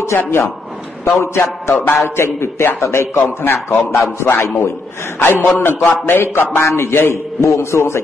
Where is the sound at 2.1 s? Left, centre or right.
Left.